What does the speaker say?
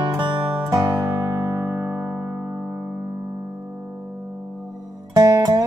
(no speech)